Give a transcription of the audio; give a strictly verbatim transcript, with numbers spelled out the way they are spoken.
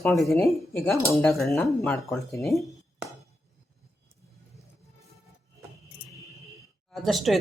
ಕೊಂಡಿದ್ದೀನಿ. ಈಗ ಉಂಡೆಗಳನ್ನ ಮಾಡ್ಕೊಳ್ತೀನಿ. ಆದಷ್ಟು.